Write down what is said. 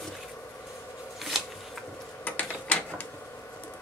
(no speech)